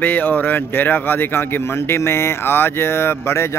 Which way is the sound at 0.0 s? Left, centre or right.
Left.